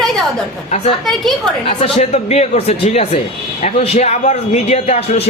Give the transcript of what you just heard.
দেওয়া দরকার। আচ্ছা, আপনারা কি করেন? আচ্ছা, সে তো বিয়ে করছে, ঠিক আছে, এখন সে আবার মিডিয়াতে আসলো।